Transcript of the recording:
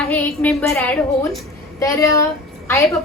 आहे एक member add होऊन. तर आहे.